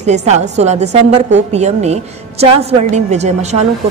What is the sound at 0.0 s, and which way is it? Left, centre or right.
A woman's voice, right.